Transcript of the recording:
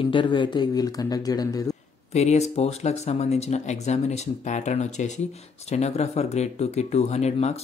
Interview అయితే వీళ్ళు conduct చేయడం లేదు. వేరియస్ పోస్టులకు సంబంధించిన ఎగ్జామినేషన్ ప్యాటర్న్ వచ్చేసి స్టెనోగ్రాఫర్ గ్రేడ్ 2కి 200 మార్క్స్.